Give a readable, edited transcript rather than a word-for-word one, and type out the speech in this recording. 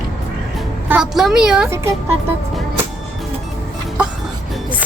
Patlamıyor. Sıkı patlat.